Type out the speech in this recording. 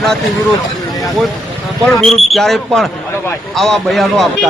જ્ઞાતિ વિરુદ્ધ, કોઈ પણ વિરુદ્ધ ક્યારેય પણ આવા બયાનો આપતા.